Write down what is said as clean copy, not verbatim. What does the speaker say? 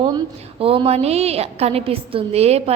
ఓం అని కనిపిస్తుంది. ఏ.